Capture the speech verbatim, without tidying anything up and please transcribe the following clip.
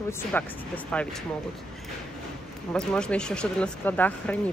Вот сюда, кстати, доставить могут. Возможно, еще что-то на складах хранится.